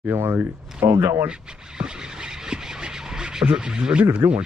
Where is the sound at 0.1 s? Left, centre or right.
Right.